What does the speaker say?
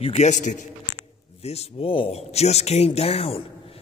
You guessed it, this wall just came down.